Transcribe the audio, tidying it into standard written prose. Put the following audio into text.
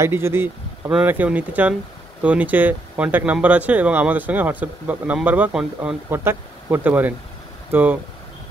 ID যদি আপনারা কেউ নিতে চান তো নিচে কন্ট্যাক্ট নাম্বার আছে এবং আমাদের সঙ্গে হোয়াটসঅ্যাপ নাম্বার বা কন্ট্যাক্ট করতে পারেন। তো।